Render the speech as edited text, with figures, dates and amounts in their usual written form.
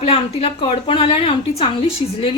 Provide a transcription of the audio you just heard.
आपल्या आमटीला कड पण आले आणि आमटी चांगली शिजलेली.